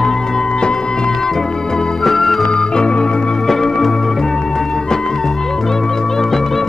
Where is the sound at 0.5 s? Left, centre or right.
Left.